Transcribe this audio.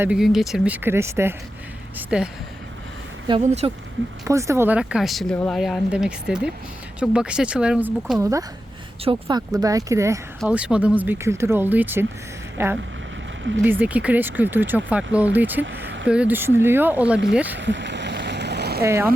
Bir gün geçirmiş kreşte. İşte ya bunu çok pozitif olarak karşılıyorlar yani demek istediğim. Çok bakış açılarımız bu konuda çok farklı. Belki de alışmadığımız bir kültür olduğu için, yani bizdeki kreş kültürü çok farklı olduğu için böyle düşünülüyor olabilir. Ama